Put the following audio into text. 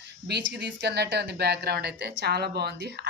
బీచ్కి తీసుకెళ్ళినట్టే ఉంది బ్యాక్గ్రౌండ్ అయితే, చాలా బాగుంది.